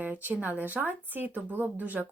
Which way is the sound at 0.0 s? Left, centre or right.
Right.